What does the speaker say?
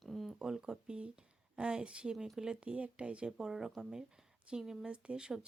ওলকপি, শিম এগুলো দিয়ে একটা এই যে বড় রকমের চিংড়ি মাছ দিয়ে সবজি।